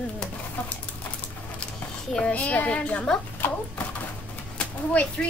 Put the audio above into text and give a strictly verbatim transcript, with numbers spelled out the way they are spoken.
Okay. Here's the big jumbo. Oh. I'll give away three.